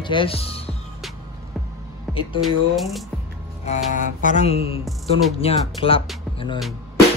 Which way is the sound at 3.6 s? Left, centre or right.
Left.